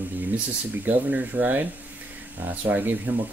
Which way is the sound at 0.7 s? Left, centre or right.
Right.